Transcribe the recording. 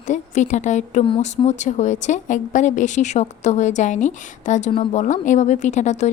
পিঠাটা একটু মুচমুচে হয়েছে, একবারে বেশি শক্ত হয়ে যায়নি, তার জন্য বললাম এভাবে পিঠাটা তৈরি।